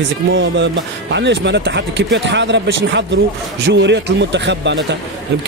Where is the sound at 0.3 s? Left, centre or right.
Right.